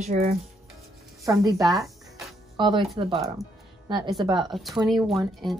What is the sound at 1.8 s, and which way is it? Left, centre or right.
Music, centre.